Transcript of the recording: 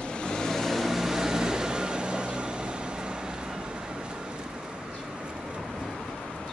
(no speech)